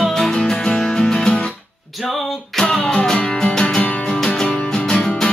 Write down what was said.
Don't call.